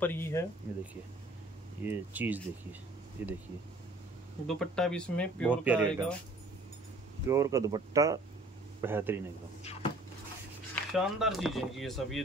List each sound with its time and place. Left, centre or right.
0.0 s speech: centre
1.9 s speech: centre
4.5 s speech: centre
5.6 s speech: centre
7.2 s speech: centre
9.6 s cupboard open or close: left
10.7 s speech: centre